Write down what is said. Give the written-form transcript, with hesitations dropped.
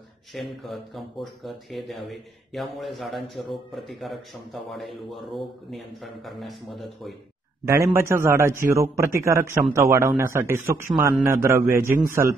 शेणखत, कंपोस्ट खत हे द्यावे. यामुळे झाडांची रोगप्रतिकारक क्षमता वाढेल व रोग नियंत्रण करण्यास मदत होईल. डाळिंबाच्या झाडाची रोगप्रतिकारक क्षमता वाढवण्यासाठी सूक्ष्म अन्नद्रव्ये, झिंक.